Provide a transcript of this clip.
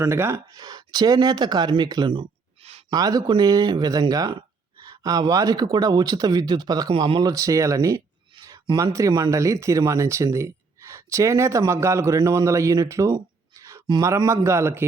ఉండగా చేనేత కార్మికులను ఆదుకునే విధంగా వారికి కూడా ఉచిత విద్యుత్ పథకం అమలు చేయాలని మంత్రి మండలి తీర్మానించింది. చేనేత మగ్గాలకు 200 యూనిట్లు, మరమగ్గాలకి.